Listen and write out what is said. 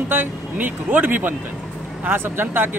नीक रोड भी बनतै। अहाँ सब जनता के।